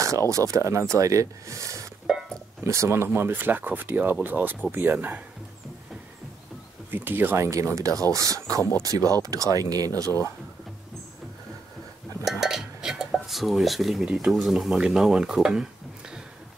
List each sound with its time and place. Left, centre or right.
0.5 s speech: right
2.1 s a sound: centre
2.6 s speech: right
3.1 s speech: right
6.9 s speech: right
7.4 s speech: right
12.3 s dishes: centre